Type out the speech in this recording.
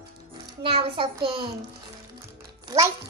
Now it's open. Light.